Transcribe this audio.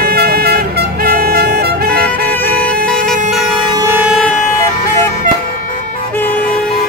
(no speech)